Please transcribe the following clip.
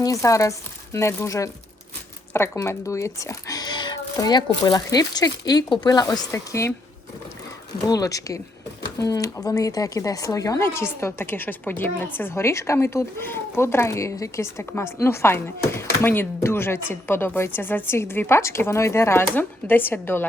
Мені зараз не дуже рекомендується. То я купила хлібчик і купила ось такі булочки. Вони так іде слойоне тісто, таке щось подібне. Це з горішками тут, пудра і якесь так масло. Ну, файне. Мені дуже ці подобаються. За ці дві пачки воно йде разом 10 доларів.